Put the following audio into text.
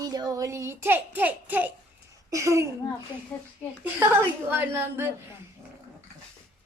Loli tek tek tek. Ne yaptın? Tepsi getir. Yuvarlandı.